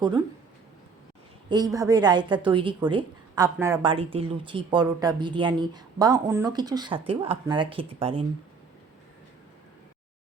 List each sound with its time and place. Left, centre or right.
1.5 s a woman's voice: centre